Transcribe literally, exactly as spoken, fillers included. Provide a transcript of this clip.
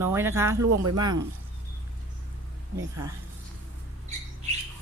น้อยนะคะร่วงไปมั่ง นี่ค่ะ